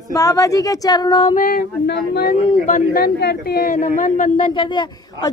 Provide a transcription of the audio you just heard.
बाबा जी के चरणों में नमन वंदन करते हैं, नमन वंदन करते हैं। और।